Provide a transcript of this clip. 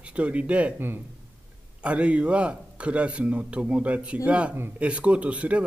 一人で、あるいはクラスの友達がエスコートすれば。